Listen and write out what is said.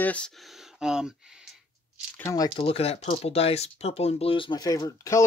This kind of like the look of that purple dice. Purple and blue is my favorite color.